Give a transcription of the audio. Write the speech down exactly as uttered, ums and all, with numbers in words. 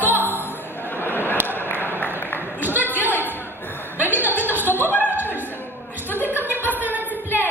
Вы что делаете? Рамина, ты-то что поворачиваешься? А что ты ко мне постоянно цепляешься?